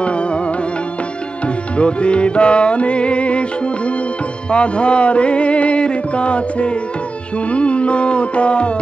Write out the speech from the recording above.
প্রতিদানে শুধু আধারের কাছে শূন্যতা।